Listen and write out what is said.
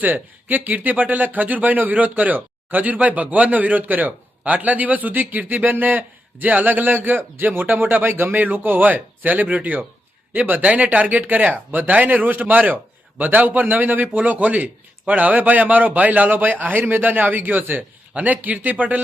છે કે કીર્તિ પટેલે ખજૂરભાઈનો વિરોધ કર્યો, ખજૂરભાઈ ભગવાનનો વિરોધ કર્યો. આટલા દિવસ સુધી કીર્તિબેનને જે અલગ અલગ જે મોટા મોટા ભાઈ ગમે એ લોકો હોય સેલિબ્રિટીઓ, એ બધાને ટાર્ગેટ કર્યા, બધાને રોસ્ટ માર્યો, બધા ઉપર નવી નવી પોલો ખોલી. પણ હવે ભાઈ અમારો ભાઈ લાલોભાઈ આહિર મેદાને આવી ગયો છે અને કીર્તિ પટેલ.